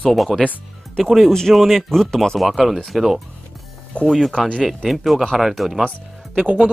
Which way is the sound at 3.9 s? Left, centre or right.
Left.